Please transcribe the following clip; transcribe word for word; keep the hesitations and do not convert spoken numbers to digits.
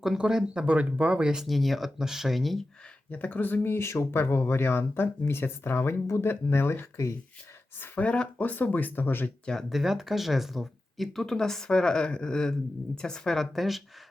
Конкурентна боротьба, выяснение отношений. Я так розумію, що у первого варіанта місяць травень буде нелегкий. Сфера особистого життя, дев'ятка жезлов. І тут у нас сфера, е, е, ця сфера теж.